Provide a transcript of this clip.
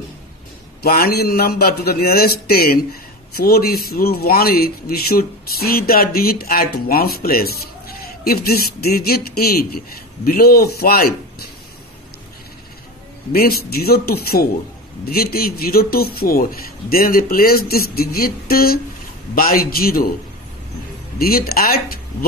Finding number to the nearest 10, 4 is rule 1 is we should see the digit at one's place. If this digit is below 5, means 0 to 4, digit is 0 to 4, then replace this digit by 0. Digit at